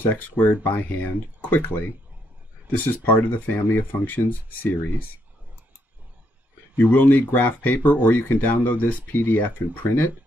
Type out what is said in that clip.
X squared by hand quickly. This is part of the Family of Functions series. You will need graph paper, or you can download this PDF and print it.